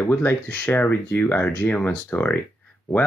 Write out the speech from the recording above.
I would like to share with you our GeoMon story.